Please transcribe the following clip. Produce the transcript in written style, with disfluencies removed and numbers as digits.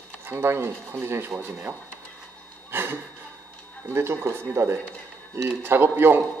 상당히 컨디션이 좋아지네요. 근데 좀 그렇습니다. 네. 이 작업 비용.